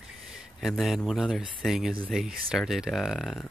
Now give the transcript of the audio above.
And then one other thing is they started